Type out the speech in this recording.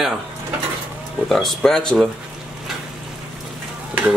Now, with our spatula, we're going to